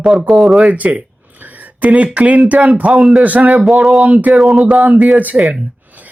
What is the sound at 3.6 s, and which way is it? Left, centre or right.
Speech, centre.